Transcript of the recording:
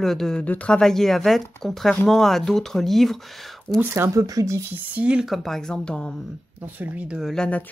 De travailler avec, contrairement à d'autres livres où c'est un peu plus difficile, comme par exemple dans celui de La Nature.